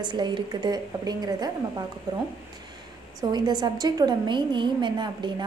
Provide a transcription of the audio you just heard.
இருக்குது அப்படிங்கிறத நம்ம பார்க்க போகிறோம். ஸோ இந்த சப்ஜெக்டோட மெயின் எய்ம் என்ன அப்படின்னா,